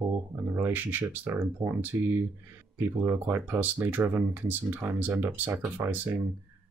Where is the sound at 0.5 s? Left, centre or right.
Right.